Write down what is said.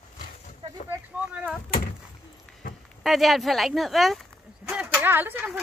Tag de begge små med derop, du. Nej, det han falder ikke ned, vel? Jeg har aldrig set ham på.